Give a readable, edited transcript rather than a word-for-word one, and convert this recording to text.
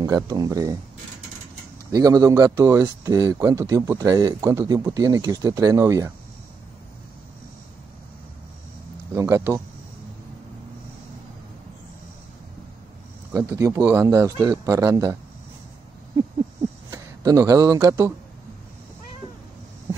Gato, hombre. Dígame, don Gato, ¿cuánto tiempo tiene que usted trae novia? Don Gato. ¿Cuánto tiempo anda usted de parranda? ¿Está enojado, don Gato?